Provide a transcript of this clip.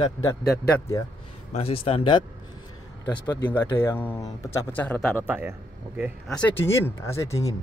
Dat dat dat dat ya. Masih standar. Dashboard yang nggak ada yang pecah-pecah, retak-retak ya. Oke, AC dingin, AC dingin.